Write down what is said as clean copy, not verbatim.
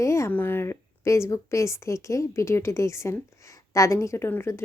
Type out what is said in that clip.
আমার Facebook page থেকে ভিডিওটি দেখছেন তাদের নিকট অনুরোধ।